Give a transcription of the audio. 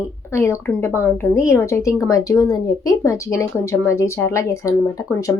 ఏదో ఒకటి ఉంటే బాగుంటుంది. ఈ రోజు అయితే ఇంకా మజ్జిగ ఉందని చెప్పి మజ్జిగనే కొంచెం మజ్జిగ చారులా చేశాను అనమాట. కొంచెం.